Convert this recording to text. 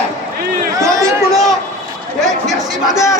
যদি কোনো এই ফ্যাসিবাদের।